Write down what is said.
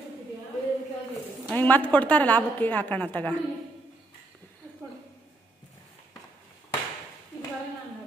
ಹಿಂಗೆ ಮತ್ತೆ ಕೊಡ್ತಾರಲ್ಲ ಆ ಬುಕ್ಕಿಗೆ ಹಾಕೋಣ ತಗ.